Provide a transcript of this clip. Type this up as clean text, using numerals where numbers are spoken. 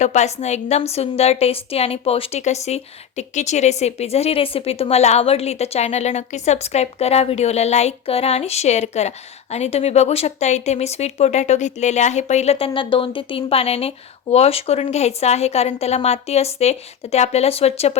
पासनं एकदम सुंदर, टेस्टी आणि पौष्टिक अशी टिक्कीची रेसिपी. जरी रेसिपी तुम्हाला आवडली तर चॅनलला नक्की सबस्क्राईब करा, व्हिडिओला लाईक करा आणि शेअर करा. आणि तुम्ही बघू शकता, इथे मी स्वीट पोटॅटो घेतलेले आहे. पहिलं त्यांना 2 ते 3 पाण्याने वॉश करून घ्यायचं आहे, कारण त्याला माती असते, तर ते आपल्याला स्वच्छ.